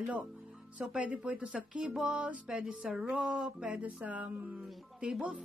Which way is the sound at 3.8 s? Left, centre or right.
Right.